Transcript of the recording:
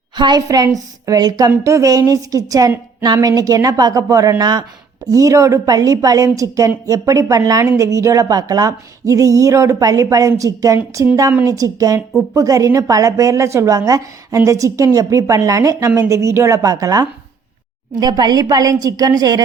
Hi friends, welcome to Veni's kitchen. நாம் இன்றைக்கி என்ன பார்க்க போகிறோன்னா, ஈரோடு பள்ளிப்பாளையம் சிக்கன் எப்படி பண்ணலான்னு இந்த வீடியோவில் பார்க்கலாம். இது ஈரோடு பள்ளிப்பாளையம் சிக்கன், சிந்தாமணி சிக்கன், உப்பு கறின்னு பல பேரில் சொல்லுவாங்க. அந்த சிக்கன் எப்படி பண்ணலான்னு நம்ம இந்த வீடியோவில் பார்க்கலாம். இந்த பள்ளிப்பாளையம் சிக்கன் செய்கிற.